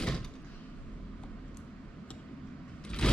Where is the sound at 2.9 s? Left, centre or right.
Left.